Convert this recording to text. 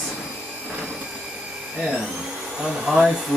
And on high.